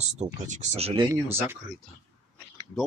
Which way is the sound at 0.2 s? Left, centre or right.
Right.